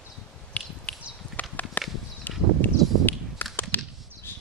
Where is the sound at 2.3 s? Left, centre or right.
Left.